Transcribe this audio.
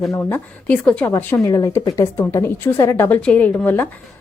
ఉన్నా తీసుకొచ్చి ఆ వర్షం నీళ్ళలో అయితే పెట్టేస్తూ ఉంటాను. ఇది చూసారా, డబుల్ చైర్ వేయడం వల్ల.